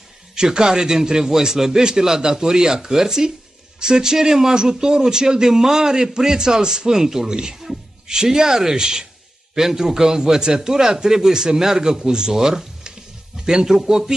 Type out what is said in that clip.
Și care dintre voi slăbește la datoria cărții, să cerem ajutorul cel de mare preț al Sfântului. Și iarăși, pentru că învățătura trebuie să meargă cu zor, pentru copii.